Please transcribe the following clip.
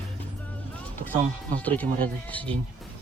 Так само на третьому ряді сидінь.